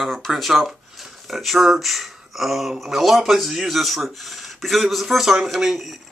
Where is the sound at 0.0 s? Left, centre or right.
Centre.